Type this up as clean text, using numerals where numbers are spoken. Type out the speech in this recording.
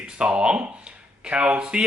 12 แคลเซี